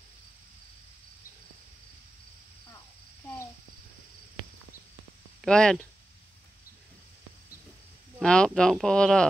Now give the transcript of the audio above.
Okay. Go ahead. Nope, don't pull it off.